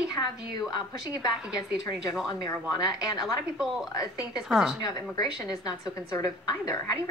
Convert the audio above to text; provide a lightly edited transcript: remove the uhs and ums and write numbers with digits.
Have you pushing it back against the Attorney General on marijuana, and a lot of people think this position you have immigration is not so conservative either. How do you